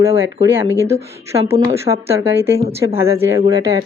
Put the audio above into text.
গুঁড়াও add করি। আমি কিন্তু সম্পূর্ণ সব তরকারিতে হচ্ছে ভাজা জিরার গুঁড়াটা অ্যাড।